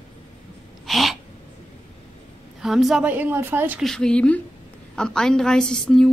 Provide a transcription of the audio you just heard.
Hä? Haben sie aber irgendwas falsch geschrieben? Am 31.